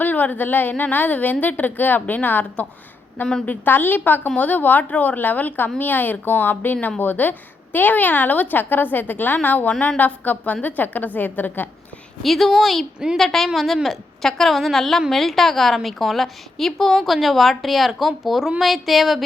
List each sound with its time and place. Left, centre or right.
0.0 s a woman's voice: left
12.2 s a woman's voice: centre